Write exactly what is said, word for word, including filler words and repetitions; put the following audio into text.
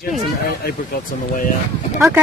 Get some a- apricots on the way out. Okay.